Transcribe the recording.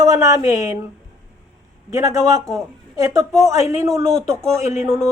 Namin, ginagawa ko, ito po ay linuluto ko.